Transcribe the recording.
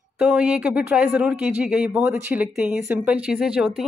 तो ये कभी ट्राई ज़रूर कीजिएगा, ये बहुत अच्छी लगती हैं। ये सिंपल चीज़ें जो होती हैं।